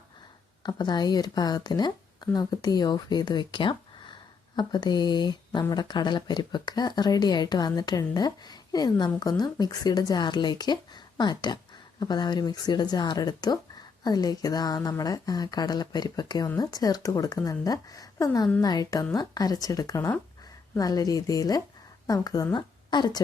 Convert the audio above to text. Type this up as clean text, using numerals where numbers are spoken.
അപ്പോൾ അതാ ഈ ഒരു പാകത്തിന് നമുക്ക് തീ ഓഫ് ചെയ്ത് വെക്കാം. അപ്പോൾ ദേ നമ്മുടെ കടലപ്പരിപ്പൊക്കെ റെഡിയായിട്ട് വന്നിട്ടുണ്ട്. ഇനി ഇത് നമുക്കൊന്ന് മിക്സിയുടെ ജാറിലേക്ക് മാറ്റാം. അപ്പോൾ അതാ ഒരു മിക്സിയുടെ ജാറെടുത്തു. അതിലേക്ക് ഇതാ നമ്മുടെ കടലപ്പരിപ്പൊക്കെ ഒന്ന് ചേർത്ത് കൊടുക്കുന്നുണ്ട്. അത് നന്നായിട്ടൊന്ന് അരച്ചെടുക്കണം. നല്ല രീതിയിൽ നമുക്കിതൊന്ന് അരച്ചെടുക്കാം.